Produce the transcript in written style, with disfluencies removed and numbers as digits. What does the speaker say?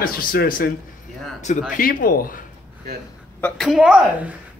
Mr. Sursen. Yeah. To the people. Good. Come on.